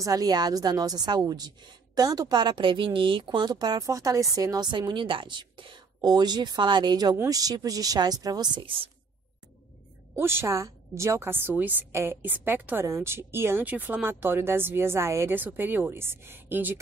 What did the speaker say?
Aliados da nossa saúde, tanto para prevenir quanto para fortalecer nossa imunidade. Hoje falarei de alguns tipos de chás para vocês. O chá de alcaçuz é expectorante e anti-inflamatório das vias aéreas superiores, indicado